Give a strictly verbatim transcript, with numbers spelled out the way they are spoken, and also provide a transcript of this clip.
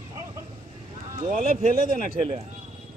জলে ফেলে দে না ঠেলে।